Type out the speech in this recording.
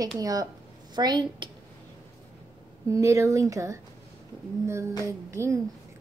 Picking up Frank Ntilikina.